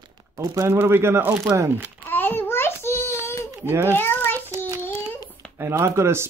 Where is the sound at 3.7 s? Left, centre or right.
Right.